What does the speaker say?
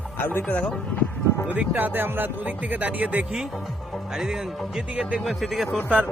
আর ওদিকটা দেখো, ওদিকটাতে আমরা ওদিক থেকে দাঁড়িয়ে দেখি, আর এদিকে যেদিকে দেখবেন সেদিকে সরষার।